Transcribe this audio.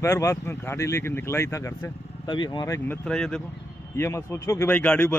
दोपहर बाद में गाड़ी लेके निकला ही था घर से, तभी हमारा एक मित्र है, ये देखो, ये मत सोचो कि भाई गाड़ी।